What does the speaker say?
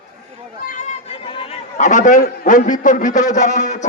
আমাদের গোলবৃত্তর ভিতরে যারা রয়েছে।